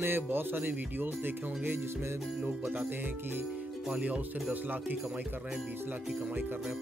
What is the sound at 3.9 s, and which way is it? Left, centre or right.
Speech, right.